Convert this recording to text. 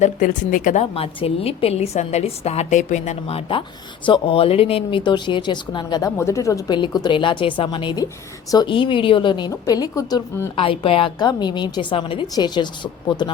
అందరికి తెలిసిందే కదా, మా చెల్లి పెళ్లి సందడి స్టార్ట్ అయిపోయిందనమాట. సో ఆల్రెడీ నేను మీతో షేర్ చేసుకున్నాను కదా మొదటి రోజు పెళ్లి కూతురు ఎలా చేసామనేది. సో ఈ వీడియోలో నేను పెళ్లి కూతురు అయిపోయాక మేమేం చేసామనేది షేర్ చేసుకుపోతున్నాను.